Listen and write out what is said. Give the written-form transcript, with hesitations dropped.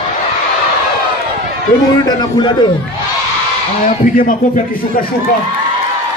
Hebu huyu ndo anakula do. Haya, pige makofi akishuka shuka.